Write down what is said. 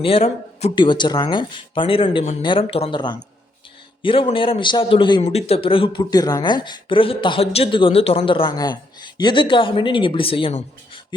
நேரம் பூட்டி வச்சிடுறாங்க, 12 மணி நேரம் திறந்துடுறாங்க. இரவு நேரம் இஷா தொழுகை முடித்த பிறகு பூட்டிடுறாங்க, பிறகு தஹஜ்ஜத்துக்கு வந்து திறந்துடுறாங்க. எதுக்காக வேண்டி நீங்கள் இப்படி செய்யணும்?